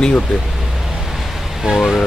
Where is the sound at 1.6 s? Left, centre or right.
Centre.